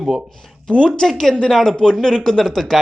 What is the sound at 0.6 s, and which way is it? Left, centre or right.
Speech, left.